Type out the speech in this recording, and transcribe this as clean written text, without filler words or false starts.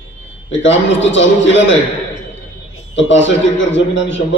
हे काम नुसतं चालू केलं नाही तर 65 एकर जमीन आणि 100.